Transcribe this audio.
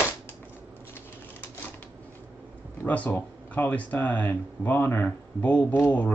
Russell, Cauley Stein, Bonner, Bol Bol.